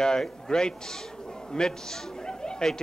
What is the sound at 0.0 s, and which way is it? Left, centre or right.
A man's voice, centre.